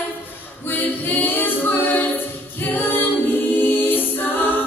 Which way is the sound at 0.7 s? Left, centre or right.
Left.